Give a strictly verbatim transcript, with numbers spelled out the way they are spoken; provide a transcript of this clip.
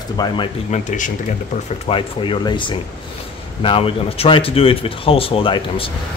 To buy my pigmentation to get the perfect white for your lacing. Now we're gonna try to do it with household items.